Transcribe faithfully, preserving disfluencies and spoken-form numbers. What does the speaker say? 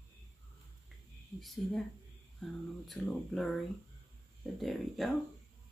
You see that? I don't know, it's a little blurry, but there you go.